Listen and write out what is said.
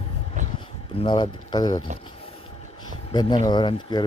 Bunlara dikkat edin. Benden öğrendikleri.